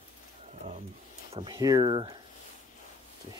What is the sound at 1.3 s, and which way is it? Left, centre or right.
Speech, centre.